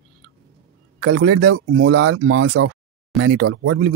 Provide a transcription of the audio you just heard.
Calculate the molar mass of mannitol. What will be